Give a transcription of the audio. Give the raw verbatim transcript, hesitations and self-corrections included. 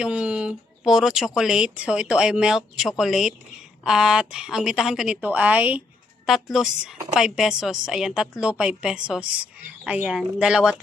Yung puro chocolate. So, ito ay milk chocolate. At ang bintahan ko nito ay tatlo five pesos. Ayan, tatlo five pesos. Ayan, dalawa.